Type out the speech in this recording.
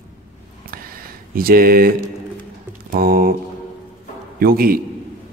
이제 여기.